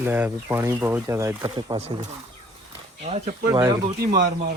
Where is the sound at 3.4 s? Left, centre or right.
Centre.